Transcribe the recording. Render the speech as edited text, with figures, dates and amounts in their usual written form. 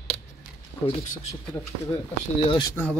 Koyduk sıkışık trafikte ve aşırı yağışlı hava.